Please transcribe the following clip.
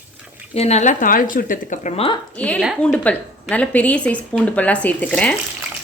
இதை நல்லா தாளிச்சு விட்டதுக்கப்புறமா 7 பூண்டு பல், நல்லா பெரிய சைஸ் பூண்டு பல்லாக சேர்த்துக்கிறேன்.